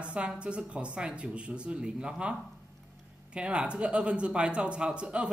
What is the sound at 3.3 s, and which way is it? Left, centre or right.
Speech, centre.